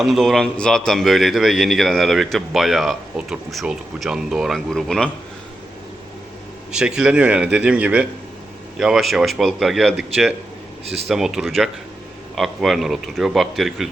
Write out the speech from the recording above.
Canlı doğuran zaten böyleydi ve yeni gelenlerle birlikte bayağı oturtmuş olduk bu canlı doğuran grubunu. Şekilleniyor yani, dediğim gibi yavaş yavaş balıklar geldikçe sistem oturacak. Akvaryumlar oturuyor. Bakteri kültürü.